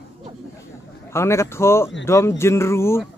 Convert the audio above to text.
Hangne ka thoh Dom Jynru.